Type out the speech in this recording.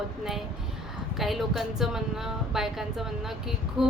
होत नाही. काही लोकांचं म्हणणं, बायकांचं म्हणणं की खूप.